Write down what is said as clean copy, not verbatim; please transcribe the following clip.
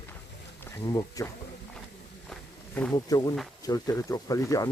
백목족. 백목족은 절대로 쪽팔리지 않.